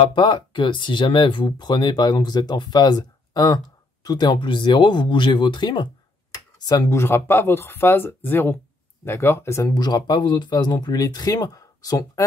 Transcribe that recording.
Pas que si jamais vous prenez, par exemple, vous êtes en phase 1, tout est en plus 0, vous bougez vos trims, ça ne bougera pas votre phase 0. D'accord? Et ça ne bougera pas vos autres phases non plus. Les trims sont